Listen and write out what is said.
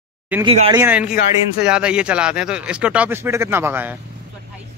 इनकी गाड़ी है ना, इनकी गाड़ी इनसे ज़्यादा ये चलाते हैं। तो इसको टॉप स्पीड कितना भगाया है?